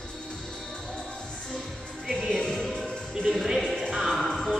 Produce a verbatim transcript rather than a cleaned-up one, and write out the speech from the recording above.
Wir gehen mit dem rechten Arm.